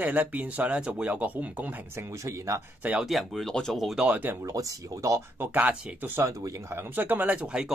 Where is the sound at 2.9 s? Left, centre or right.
Centre.